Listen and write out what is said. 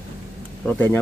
Rodanya.